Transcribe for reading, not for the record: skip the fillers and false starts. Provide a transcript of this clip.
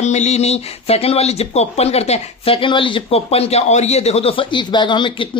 मिली नहीं। सेकंड वाली जिप को ओपन करते हैं, सेकंड वाली जिप को ओपन किया और ये देखो दोस्तों इस बैग में हमें कितने